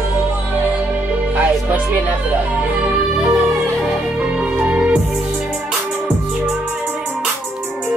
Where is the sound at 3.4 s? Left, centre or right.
Centre.